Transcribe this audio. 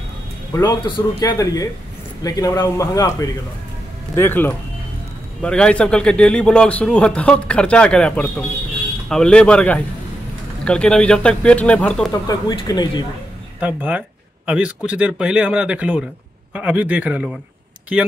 Blog तऽ शुरू कए देलियै, लेकिन हमरा ओ महंगा पड़ि गेल। देख लो बरगाही सब कहलकै डेली ब्लॉग शुरू होतौ तऽ खर्चा करे पड़तौ। अब ले बरगाही कहलकै अभी जब तक पेट नहीं भरतौ तब तक उठि के नहीं जेबै। तब भाई अभी कुछ देर पहले हमरा देखलो रह, अभी देख रहलो हन। की।